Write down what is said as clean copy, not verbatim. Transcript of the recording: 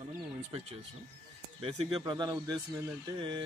మనము ఇన్స్పెక్ట్ చేసాం. బేసిక్గా ప్రధాన ఉద్దేశం ఏంటంటే